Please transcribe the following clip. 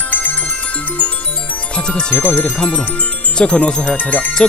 它这个结构有点看不懂，这颗螺丝还要拆掉，这。